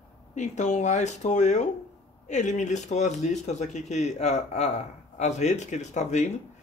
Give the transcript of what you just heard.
Então lá estou eu. Ele me listou as listas aqui, as redes que ele está vendo.